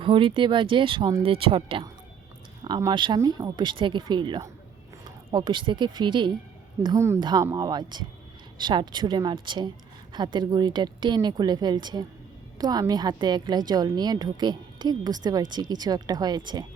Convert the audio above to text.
ঘড়িতে বাজে সন্ধে 6টা। আমার স্বামী অফিস থেকে ফিরল। অফিস থেকে ফিরেই ধুমধাম আওয়াজ, শার্ট ছুঁড়ে মারছে, হাতের ঘড়িটা টেনে খুলে ফেলছে। তো আমি হাতে এক গ্লাস জল নিয়ে ঢুকে ঠিক বুঝতে পারছি কিছু একটা হয়েছে।